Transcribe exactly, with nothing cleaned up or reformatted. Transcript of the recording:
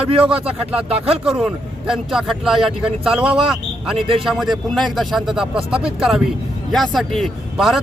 अभियोगाचा खटला दाखल करून त्यांचा खटला या ठिकाणी चालवावा आणि देशामध्ये पुन्हा एकदा शांतता प्रस्थापित करावी, यासाठी भारत.